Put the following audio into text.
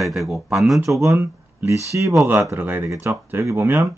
되고 받는 쪽은 리시버가 들어가야 되겠죠. 자, 여기 보면.